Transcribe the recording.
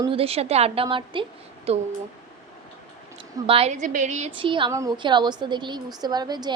বন্ধুদের সাথে আড্ডা মারতে। তো বাইরে যে বেরিয়েছি, আমার মুখের অবস্থা দেখলেই বুঝতে পারবে যে।